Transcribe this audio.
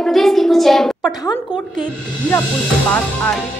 प्रदेश की कुछ अहम। पठानकोट के धीरा पुल के पास आ रही।